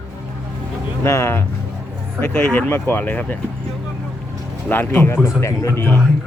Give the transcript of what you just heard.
น่า ไม่เคยเห็นมาก่อนเลยครับเนี่ย ร้านพี่ก็ตกแต่งด้วยดี